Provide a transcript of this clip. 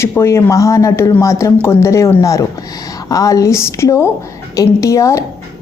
పోయే మహానటులు మాత్రం కొందరే ఉన్నారు. ఆ లిస్ట్లో ఎన్టీఆర్.